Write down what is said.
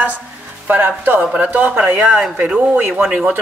Para todo, para todos, para allá en Perú y bueno, en otros.